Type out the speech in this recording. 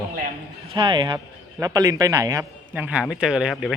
โรงแรม ใช่ครับ แล้วปรินไปไหนครับ ยังหาไม่เจอเลยครับ เดี๋ยวไป